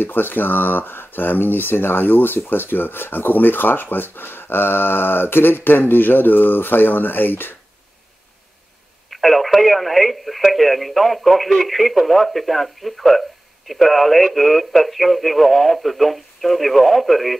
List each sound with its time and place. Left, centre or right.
0.0 s speech: left
9.1 s speech: centre